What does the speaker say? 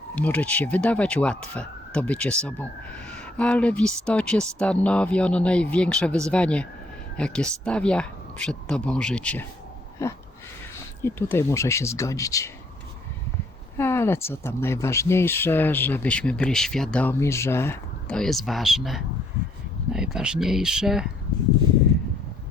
Może ci się wydawać łatwe to bycie sobą, ale w istocie stanowi ono największe wyzwanie, jakie stawia przed tobą życie. I tutaj muszę się zgodzić. Ale co tam najważniejsze, żebyśmy byli świadomi, że to jest ważne. Najważniejsze.